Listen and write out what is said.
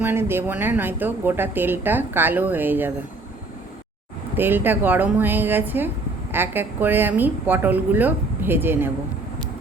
মানে দেবো না, নয়তো গোটা তেলটা কালো হয়ে যাবে। তেলটা গরম হয়ে গেছে, এক এক করে আমি পটলগুলো ভেজে নেব।